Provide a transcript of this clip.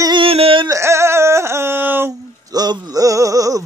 In and out of love.